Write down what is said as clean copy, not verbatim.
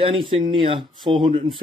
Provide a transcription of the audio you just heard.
Anything near 450.